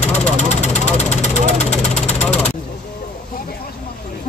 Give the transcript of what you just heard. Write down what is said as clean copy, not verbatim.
하나도 안 먹고. 하나도 안.